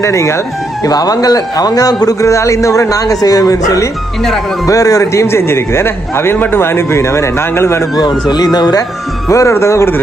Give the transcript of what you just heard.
நீங்கள் இப்ப அவங்க தான் கொடுக்கறதால இந்த முறை நாங்க செய்வோம்னு சொல்லி வேற ஒரு டீம் செஞ்சிருக்குது. என்ன அவையில் மட்டும் அனுப்புவீங்க, நாங்களும் அனுப்புவோம்னு சொல்லி இந்த முறை வேற ஒருத்தவங்க கொடுத்துரு.